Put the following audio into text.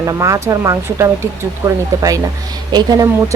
না, মাছ আর মাংসটা আমি ঠিক জুত করে নিতে পারি না। এইখানে মোচা।